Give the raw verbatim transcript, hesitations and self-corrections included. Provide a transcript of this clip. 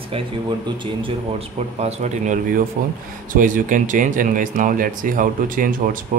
Guys, you want to change your hotspot password in your Vivo phone, so as you can change. And guys, now let's see how to change hotspot.